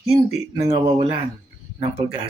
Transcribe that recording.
Hindi nangawawalan ng pag-asa.